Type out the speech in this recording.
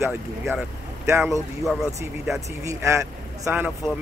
Gotta do. You gotta download the URLTV.tv app, sign up for a